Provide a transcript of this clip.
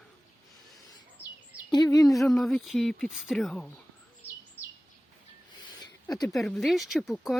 І він вже навіть її підстригав. А тепер ближче покажу.